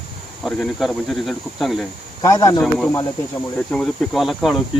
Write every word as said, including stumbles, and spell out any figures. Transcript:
Organic कार्बनचे result खूप चांगले आहे. काय जाणवलं त्याच्यामुळे- तुम्हाला त्याच्यामुळे? त्याच्यामध्ये पिकाला काळोखी.